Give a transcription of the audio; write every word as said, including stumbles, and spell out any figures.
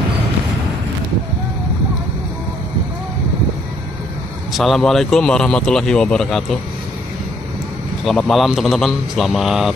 Assalamualaikum warahmatullahi wabarakatuh. Selamat malam teman-teman, selamat.